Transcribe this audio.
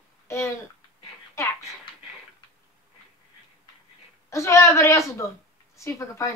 And axe. Let's see what everybody else is doing. Let's see if I can find.